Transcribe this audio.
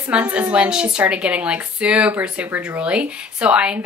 Months is when she started getting like super, super drooly. So I